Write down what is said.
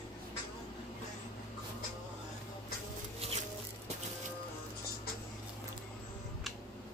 (no speech)